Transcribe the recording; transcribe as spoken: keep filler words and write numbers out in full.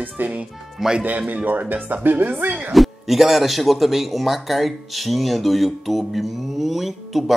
Terem uma ideia melhor dessa belezinha. E galera, chegou também uma cartinha do YouTube muito bacana.